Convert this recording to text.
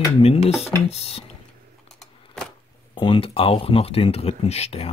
mindestens. Und auch noch den dritten Stern.